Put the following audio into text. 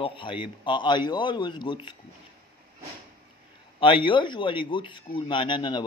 بروحها، يبقى I always go to school. I usually go to school معناه ان أنا.